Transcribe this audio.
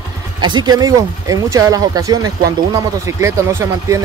Así que amigos, en muchas de las ocasiones cuando una motocicleta no se mantiene